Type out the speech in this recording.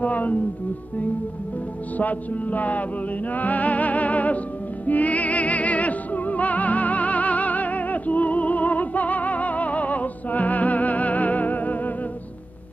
And to think such loveliness is mine to possess.